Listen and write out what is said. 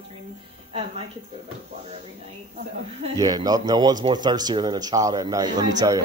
My kids go to bed with water every night. So. Yeah, no one's more thirstier than a child at night, let me tell you.